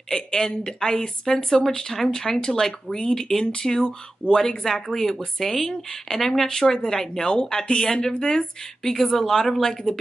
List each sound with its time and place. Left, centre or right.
0.1 s a woman's voice: centre
8.8 s speech: centre